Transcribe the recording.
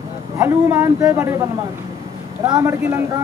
हनुमान थे बड़े बलवान, रावण की लंका।